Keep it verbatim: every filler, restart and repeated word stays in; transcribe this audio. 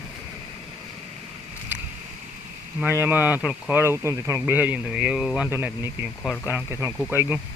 મારે એમાં થોડુંક ખડ હતું ને થોડુંક બેહરી તો એવું વાંધો નથી નીકળ્યું ખડ, કારણ કે થોડુંક સુકાઈ ગયું.